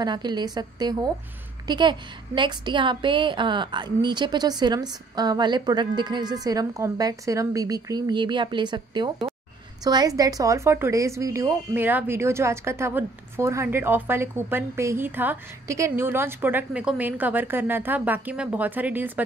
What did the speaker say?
बना के ले सकते हो, ठीक है। नेक्स्ट यहाँ पे नीचे पे जो सिरम्स वाले प्रोडक्ट दिख रहे हैं, जैसे serum compact, serum BB cream, ये भी आप ले सकते हो। So guys that's all for today's video. मेरा वीडियो जो आज का था वो 400 ऑफ वाले कूपन पे ही था, ठीक है। New launch product मेरे को मेन कवर करना था, बाकी मैं बहुत सारे डील्स।